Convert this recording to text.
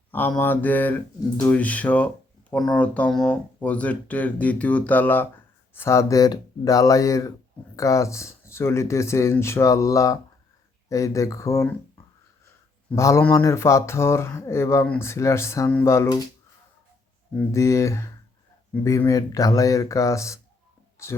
আমাদের 215তম প্রজেক্টের দ্বিতীয় তলা ছাদের ঢালাইয়ের কাজ চলিতেছে ইনশাআল্লাহ। এই দেখুন, ভালো মানের পাথর এবং সিলারসান বালু দিয়ে বিমের ঢালাইয়ের কাজ।